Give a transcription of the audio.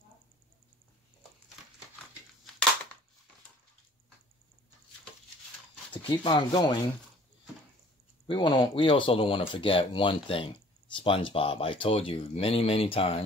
To keep on going, we also don't want to forget one thing, SpongeBob. I told you many, many times.